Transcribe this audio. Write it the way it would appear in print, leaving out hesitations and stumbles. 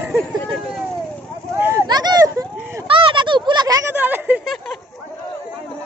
Daku. Daku, pula khaya.